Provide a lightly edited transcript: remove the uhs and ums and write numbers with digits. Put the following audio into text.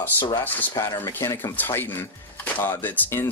Cerastus pattern Mechanicum Titan that's in